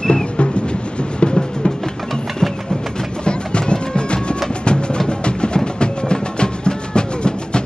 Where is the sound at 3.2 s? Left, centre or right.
Left.